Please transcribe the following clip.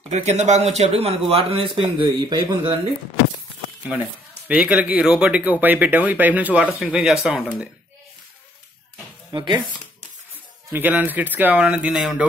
ఇక్కడ కింద భాగం వచ్చేటప్పుడు మనకు వాటర్ అనేది స్ప్రింగ్ ఈ పైప్ ఉంది కదండి, ఇంకోండి వెహికల్ కి రోబోటిక్ ఒక పైప్ పెట్టాము. ఈ పైప్ నుంచి వాటర్ స్ప్రింక్లింగ్ చేస్తూ ఉంటుంది. ఓకే, మీకు ఎలాంటి కిట్స్ కావాలని దీన్ని ఏమైనా.